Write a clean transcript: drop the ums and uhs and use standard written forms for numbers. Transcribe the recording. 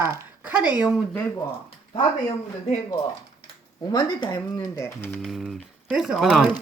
카레 여무도 되고 밥에 여무도 되고 오만 데 다 해먹는데. 그래서 그냥.